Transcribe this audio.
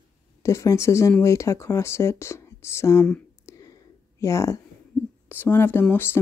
Differences in weight across it. It's yeah, it's one of the most